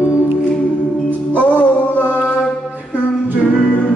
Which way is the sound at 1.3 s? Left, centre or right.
Left.